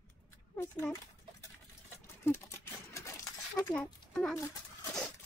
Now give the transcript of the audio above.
What's that? What's that? Ano?